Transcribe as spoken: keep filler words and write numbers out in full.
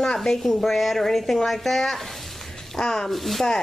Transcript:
Not baking bread or anything like that, um, but.